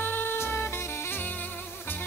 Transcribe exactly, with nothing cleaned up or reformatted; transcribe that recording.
(no speech)